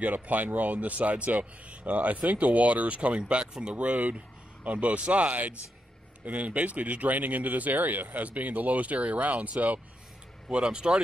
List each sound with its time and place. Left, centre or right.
0.0 s a man's voice: right
10.5 s a man's voice: centre